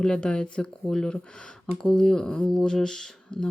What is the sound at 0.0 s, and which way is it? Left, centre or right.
Speech, centre.